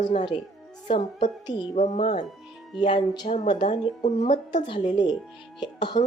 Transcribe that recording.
संपत्ती व मान यांच्या मदाने उन्मत्त झालेले हे.